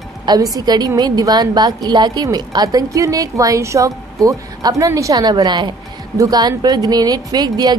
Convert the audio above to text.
अब इसी कड़ी में दीवानबाग इलाके में आतंकियों ने एक वाइन शॉप को अपना निशाना बनाया है। दुकान पर ग्रेनेड फेंक दिया।